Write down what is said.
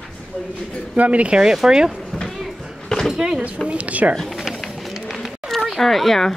You want me to carry it for you? Can you carry this for me? Sure. All right, yeah.